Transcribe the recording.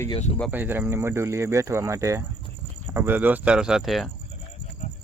ગયો છું બાપા સીતારામની મઢુલીએ બેઠવા માટે આ બધા દોસ્તારો સાથે.